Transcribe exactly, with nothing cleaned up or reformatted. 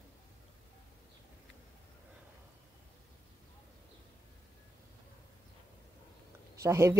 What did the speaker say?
Já revirei.